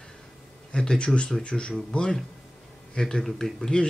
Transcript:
Это чувствовать чужую боль, это любить ближнего.